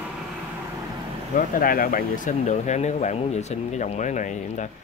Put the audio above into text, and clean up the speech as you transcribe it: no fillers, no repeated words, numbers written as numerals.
Đó, tới đây là các bạn vệ sinh được ha. Nếu các bạn muốn vệ sinh cái dòng máy này thì chúng ta.